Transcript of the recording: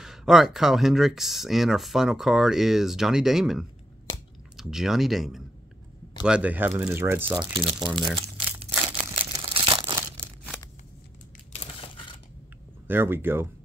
All right, Kyle Hendricks, and our final card is Johnny Damon. Johnny Damon. Glad they have him in his Red Sox uniform there. There we go.